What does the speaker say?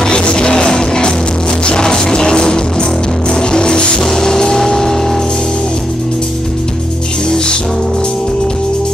Just.